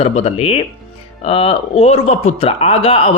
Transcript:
ಸಂದರ್ಭದಲ್ಲಿ ಓರ್ವ ಪುತ್ರ, ಆಗ.